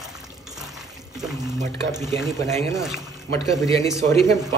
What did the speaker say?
तो मटका बिरयानी बनाएंगे ना, मटका बिरयानी सॉरी मैं।